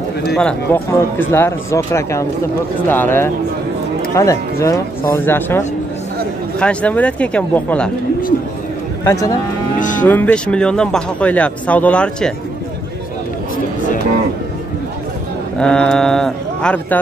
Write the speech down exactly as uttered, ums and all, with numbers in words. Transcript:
Mana boqma ho'kizlar, Zokir akamizni ho'kizlari. Qanday? Zo'rmi? Sog'ligingiz yaxshimi? Qanchadan bo'layotgan ekan bu boqmalar? Qanchadan? o'n besh milliondan baho qo'yilyapti. Savdolarichi? Har bittasi.